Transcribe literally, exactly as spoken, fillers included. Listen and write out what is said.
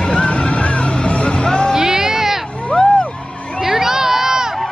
Yeah! Woo! Here we go!